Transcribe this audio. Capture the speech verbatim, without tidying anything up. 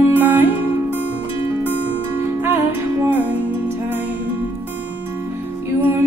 Mine at one time. You were.